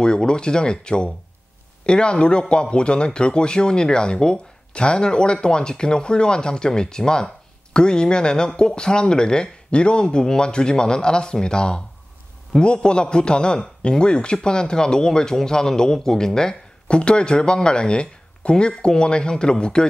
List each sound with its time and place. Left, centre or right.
0.0 s speech: left